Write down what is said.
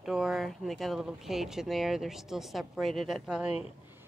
Door, and they got a little cage in there. They're still separated at night.